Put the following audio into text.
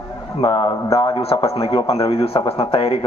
10 दिवसापासून किंवा 15-20 दिवसापासून तयारी.